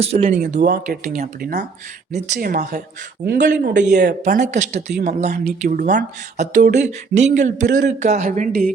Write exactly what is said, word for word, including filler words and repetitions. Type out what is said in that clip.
சொல்லி நீங்கள் துவா கேட்டீங்க அப்படின்னா நிச்சயமாக உங்களினுடைய பண கஷ்டத்தையும் அல்லாஹ் நீக்கி விடுவான். அத்தோடு நீங்கள் பிறருக்காக வேண்டி.